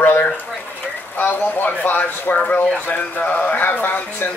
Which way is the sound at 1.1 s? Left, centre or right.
Left.